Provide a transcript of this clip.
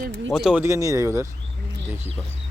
ও তো ওদিকে নিয়ে যাই ওদের, দেখি করে।